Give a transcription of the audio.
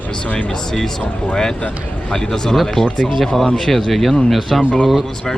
Eu sou um MC, sou um poeta ali da Zona Burada Leste de São Portekizce falan bir şey yazıyor. Yanılmıyorsam bu